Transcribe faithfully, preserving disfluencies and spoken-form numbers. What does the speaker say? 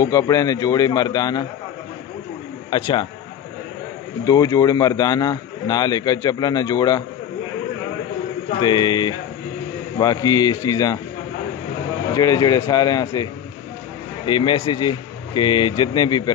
कपड़े ने जोड़े मर्दाना, अच्छा दो जोड़े मर्दाना, नाल एक चपला ना जोड़ा। ते बाकी इस चीज़ां जेह्ड़े जेह्ड़े सारे से ये मैसेज है कि जितने भी।